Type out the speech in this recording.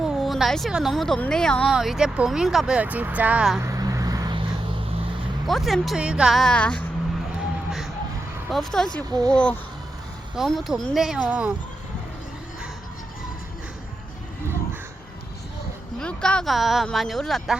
날씨가 너무 덥네요. 이제 봄인가 봐요, 진짜. 꽃샘추위가 없어지고 너무 덥네요. 물가가 많이 올랐다.